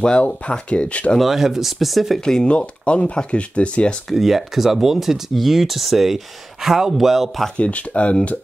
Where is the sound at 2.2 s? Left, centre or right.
Centre.